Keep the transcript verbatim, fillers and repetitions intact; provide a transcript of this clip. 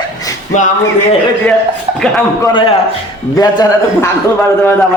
মামু দিয়ে দিয়ে কাম করে বেচারা তো পাগল বানাতে।